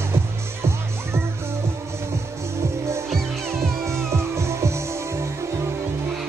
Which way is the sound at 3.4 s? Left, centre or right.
Right.